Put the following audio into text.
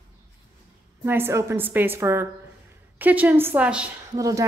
Nice open space for kitchen slash little